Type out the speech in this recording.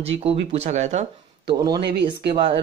जी को भी पूछा गया था, तो उन्होंने भी इसके बारे।